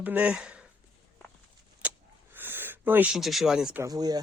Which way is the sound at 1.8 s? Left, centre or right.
Right.